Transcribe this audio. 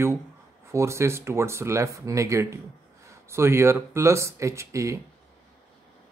Forces towards left negative. So here plus HA.